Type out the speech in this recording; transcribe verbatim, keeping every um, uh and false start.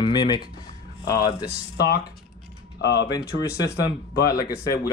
Mimic uh, the stock uh, Venturi system, but like I said, we